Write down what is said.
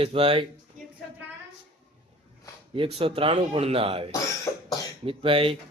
ભાઈ? 193. 193 પણ ના આવે. મિતભાઈ?